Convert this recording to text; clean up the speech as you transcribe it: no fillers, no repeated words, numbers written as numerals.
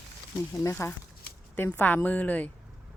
นี่เห็นไหมคะ เต็มฝ่ามือเลย